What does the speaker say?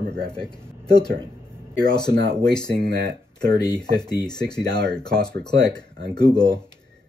Firmographic filtering. You're also not wasting that $30, $50, $60 cost per click on Google.